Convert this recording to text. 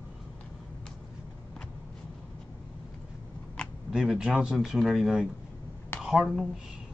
David Johnson, 299 Cardinals.